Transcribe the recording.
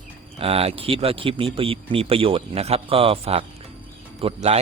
คิดว่าคลิปนี้มีประโยชน์นะครับ ก็ฝาก กดไลค์